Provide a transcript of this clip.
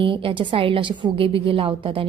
याच्या साईडला असे फुगे बिगे लावतात आणि.